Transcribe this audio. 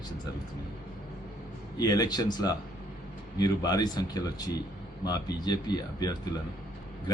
జరుగుతున్నాయి. ఈ ఎలక్షన్స్లో మీరు భారీ సంఖ్యలో వచ్చి మా బీజేపీ అభ్యర్థులను.